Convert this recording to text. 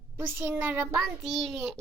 Bu senin araban değil.